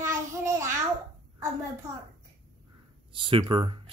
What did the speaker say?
I headed out of my park. Super.